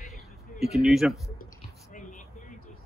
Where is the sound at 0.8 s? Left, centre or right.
Centre.